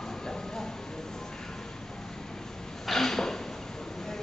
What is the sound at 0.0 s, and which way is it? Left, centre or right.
Train, centre.